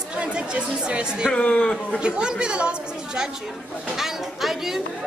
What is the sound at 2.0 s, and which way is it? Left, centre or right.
A woman's voice, centre.